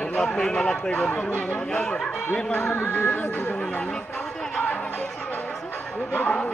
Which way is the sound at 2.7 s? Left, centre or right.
Left.